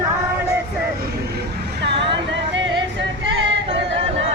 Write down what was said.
ನಾಳೆ ಸರಿ, ಕಾಲ ದೇಶಕ್ಕೆ.